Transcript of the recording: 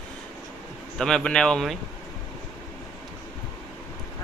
તમે બનાવ્યો મમ્મી?